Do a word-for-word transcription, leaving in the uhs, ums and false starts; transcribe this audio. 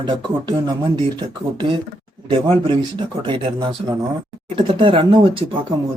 Duck out, Naman Dhir duck out, Dewald Brevis duck out ஆகிட்டாருன்னு தான் சொல்லணும். கிட்டத்தட்ட ரன்னை வச்சு பார்க்கும்போது.